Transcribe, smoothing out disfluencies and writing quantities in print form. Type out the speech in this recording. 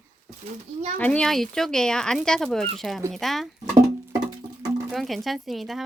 요 인형. 아니요, 이쪽이에요. 앉아서 보여주셔야 합니다. 그건 괜찮습니다.